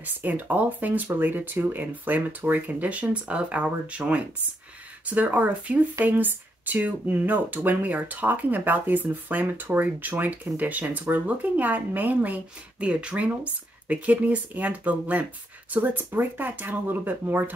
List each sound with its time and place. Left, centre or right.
0.0 s speech: right